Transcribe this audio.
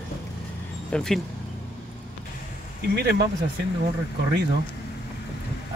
En fin. Y miren, vamos haciendo un recorrido.